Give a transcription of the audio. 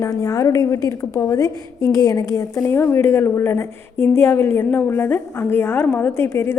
நான் யாருடைய வீட்டிற்கு போவது? இங்கே எனக்கு எத்தனையோ வீடுகள் உள்ளன. இந்தியாவில் என்ன உள்ளது? அங்கு யார் மதத்தை பெரிதாக.